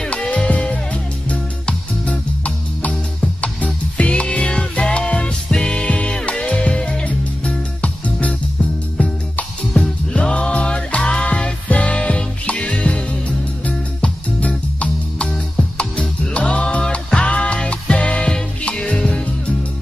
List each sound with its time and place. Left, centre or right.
0.1 s music: left
7.1 s music: left
13.7 s music: left
14.5 s music: left